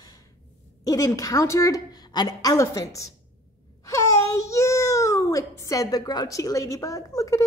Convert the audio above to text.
It encountered an elephant. "Hey, you," said the grouchy ladybug. Look at